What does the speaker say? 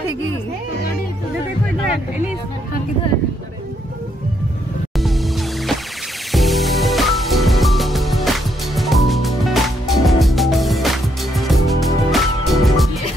इधर देखो, इधर एलिस। हाँ, किधर?